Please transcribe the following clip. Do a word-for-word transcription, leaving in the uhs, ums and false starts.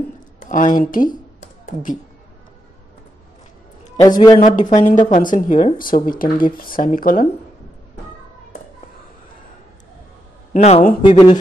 Int b. As we are not defining the function here, so we can give semicolon. Now we will